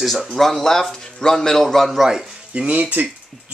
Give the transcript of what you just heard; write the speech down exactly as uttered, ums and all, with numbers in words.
Is run left, run middle, run right. You need to.